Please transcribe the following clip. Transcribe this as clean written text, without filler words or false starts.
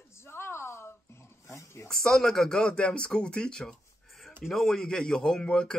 Job. Thank you. Sound like a goddamn school teacher. You know when you get your homework?